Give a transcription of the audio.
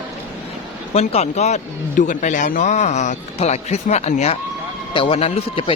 วันก่อนก็ดูกันไปแล้วเนาะตลาดคริสต์มาสอันเนี้ยแต่วันนั้นรู้สึกจะเป็น